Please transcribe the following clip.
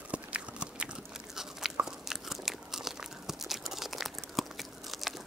(no speech)